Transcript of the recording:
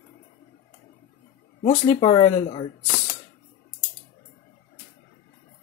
Mostly parallel arts.